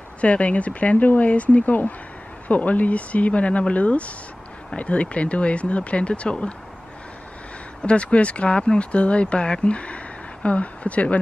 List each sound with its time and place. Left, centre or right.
0.2 s speech: left
7.8 s speech: left